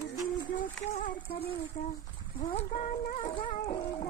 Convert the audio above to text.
दिल जो प्यार करेगा वो गाना गाएगा।